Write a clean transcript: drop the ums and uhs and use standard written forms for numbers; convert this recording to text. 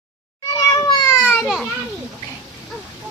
Another one. Okay.